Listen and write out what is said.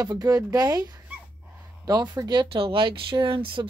Have a good day. Don't forget to like, share, and subscribe.